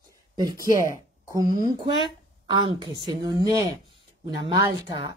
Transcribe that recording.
Perché comunque, anche se non è una malta